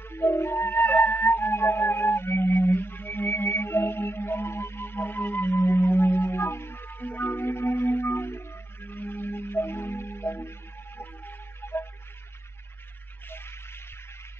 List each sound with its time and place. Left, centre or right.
0.1 s flute: left
7.5 s music: left
13.3 s music: left